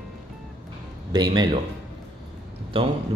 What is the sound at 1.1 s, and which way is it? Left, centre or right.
Speech, centre.